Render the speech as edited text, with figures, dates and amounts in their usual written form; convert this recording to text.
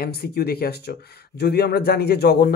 MCQ দেখে আসছো। যদিও আমরা জানি যে জগন্নাথ।